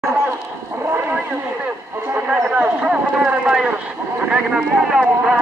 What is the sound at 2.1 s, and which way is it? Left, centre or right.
A man's voice, centre.